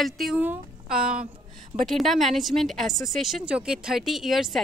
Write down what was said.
चलती हूँ Bathinda management association जो कि 30 ईयर।